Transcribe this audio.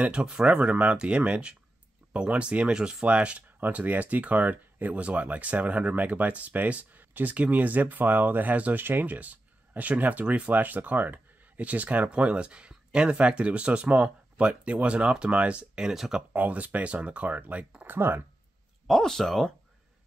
And it took forever to mount the image, but once the image was flashed onto the SD card, it was what, like 700 megabytes of space? Just give me a zip file that has those changes. I shouldn't have to reflash the card. It's just kind of pointless. And the fact that it was so small, but it wasn't optimized, and it took up all the space on the card. Like, come on. Also,